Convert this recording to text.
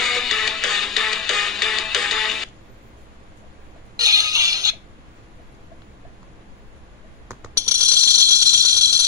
(no speech)